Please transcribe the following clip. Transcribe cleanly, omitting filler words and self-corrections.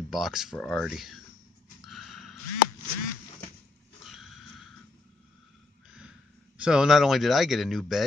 Box for Artie. So not only did I get a new bed,